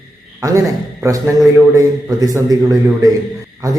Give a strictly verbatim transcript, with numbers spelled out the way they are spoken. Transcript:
അങ്ങനെ പ്രശ്നങ്ങളിലൂടെയും പ്രതിസന്ധികളിലൂടെയും.